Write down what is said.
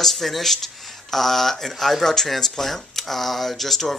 Just finished an eyebrow transplant just over.